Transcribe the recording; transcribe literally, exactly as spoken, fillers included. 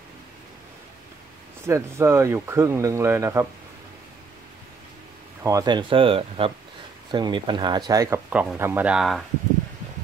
เซนเซอร์อยู่ครึ่งหนึ่งเลยนะครับ หอเซนเซอร์นะครับ ซึ่งมีปัญหาใช้กับกล่องธรรมดา